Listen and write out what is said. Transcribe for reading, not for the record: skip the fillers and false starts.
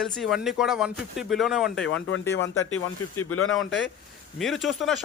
తెలిసి ఇవన్నీ కూడా 150 బిలోనే ఉంటాయి. 120, 130, 150 బిలోనే ఉంటాయి. మీరు చూస్తున్న.